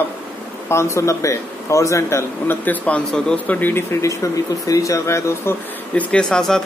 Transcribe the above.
590, horizontal 29,500। दोस्तों DD free dish पे बिल्कुल फ्री चल रहा है दोस्तों। इसके साथ साथ।